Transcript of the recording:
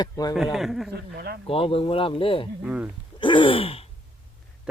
หอยหมอลำ สุดหมอลำ ขอเบิ่งหมอลำเด้ แต